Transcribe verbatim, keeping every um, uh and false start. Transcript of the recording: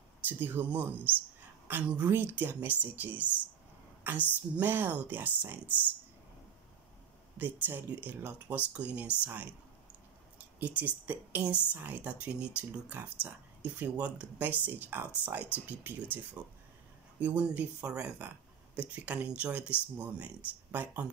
to the hormones and read their messages and smell their scents. They tell you a lot what's going inside. It is the inside that we need to look after if we want the message outside to be beautiful. We won't live forever, but we can enjoy this moment by